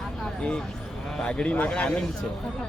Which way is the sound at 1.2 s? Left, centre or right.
Centre.